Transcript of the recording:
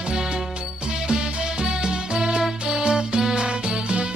(no speech)